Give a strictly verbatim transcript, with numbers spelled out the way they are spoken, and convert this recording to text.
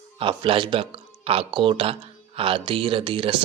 ఆ flash back, ఆ కోట, ఆ ధీర ధీర.